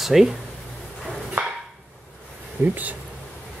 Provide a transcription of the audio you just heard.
See? Oops.